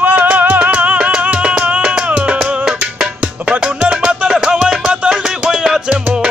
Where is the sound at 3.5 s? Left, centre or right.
Right.